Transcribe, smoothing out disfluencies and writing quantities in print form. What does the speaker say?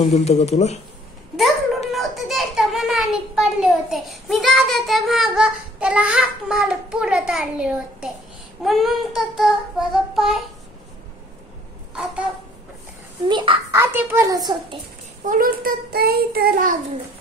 दिलं का तुला? ढकलून नव्हतं देत, मनाने पडले होते. मी दादाच्या माग त्याला हाक मारत पुढे चालले होते, म्हणून तर माझा पाय आता मी आते पडत होते, म्हणून तर ते इथं लागलं.